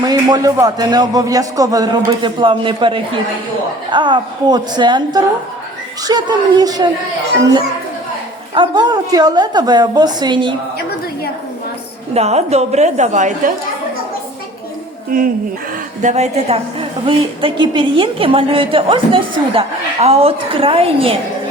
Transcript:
Ми малювати не обов'язково робити плавний перехід, а по центру ще темніше. Або фіолетовий, або синій. Я буду як у вас. Да, добре, давайте. Угу. Давайте так. Ви такі пір'їнки малюєте ось до сюди, а от крайні.